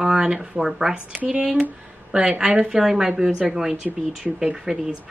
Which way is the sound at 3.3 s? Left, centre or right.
Right.